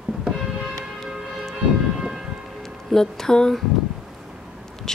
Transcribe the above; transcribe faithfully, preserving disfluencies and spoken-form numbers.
Le temps.